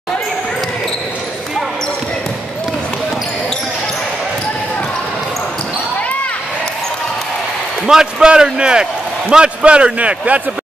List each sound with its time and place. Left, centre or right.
7.8 s a man's voice: centre; by 10.4 s right